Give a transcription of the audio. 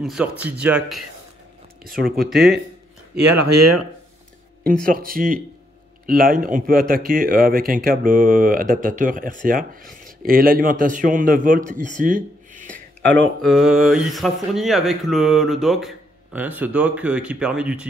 Une sortie jack sur le côté et à l'arrière une sortie line. On peut attaquer avec un câble adaptateur RCA et l'alimentation 9 volts ici. Alors il sera fourni avec le dock, hein, ce dock qui permet d'utiliser.